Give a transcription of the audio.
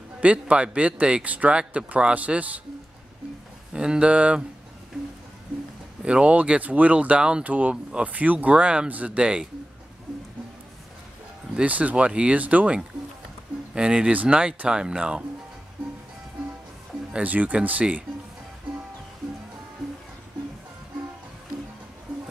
Bit by bit they extract the process, and it all gets whittled down to a few grams a day. This is what he is doing. And it is nighttime now, as you can see.